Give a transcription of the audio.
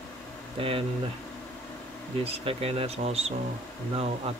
Then this HackNS also now up.